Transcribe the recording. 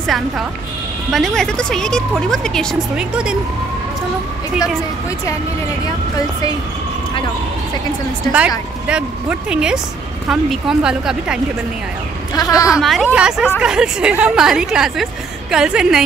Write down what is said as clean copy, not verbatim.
Exam था, बंदे को ऐसे तो चाहिए कि थोड़ी बहुत वेकेशन दो, एक दो दिन। चलो ठीक है, कोई चैन नहीं लेने दिया, कल से ही आ जाओ second semester. But the good thing is हम बीकॉम वालों का भी टाइम टेबल नहीं आया, तो हमारी क्लासेस कल से नहीं।